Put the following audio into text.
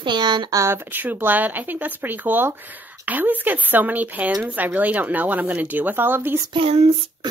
Fan of True Blood. I think that's pretty cool. I always get so many pins. I really don't know what I'm going to do with all of these pins.